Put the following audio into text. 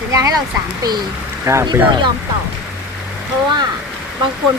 สัญญาให้เรา3 ปี 9 ปี พี่โบยอมต่อ เพราะว่าบางคน